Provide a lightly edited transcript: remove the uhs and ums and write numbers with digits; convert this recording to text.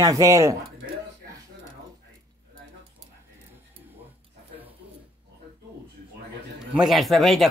Jean-Phil. Moi, quand je fabrique de